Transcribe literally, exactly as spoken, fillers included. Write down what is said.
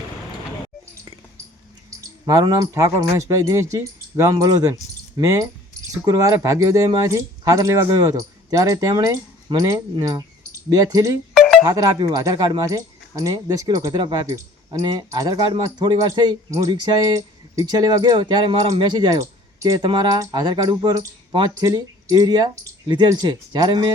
મારું નામ ઠાકોર મહેશભાઈ દિનેશજી, ગામ બલોધન. મેં શુક્રવારે ભાગ્યોદયમાંથી ખાતર લેવા ગયો હતો, ત્યારે તેમણે મને અ, બે થેલી ખાતર આપ્યું આધાર કાર્ડમાંથી અને દસ કિલો કતરપ આપ્યું. અને આધાર કાર્ડમાં થોડી વાર થઈ, હું રિક્ષાએ રિક્ષા લેવા ગયો ત્યારે મારો મેસેજ આવ્યો કે તમારા આધાર કાર્ડ ઉપર પાંચ થેલી યુરિયા લીધેલ છે. જ્યારે મેં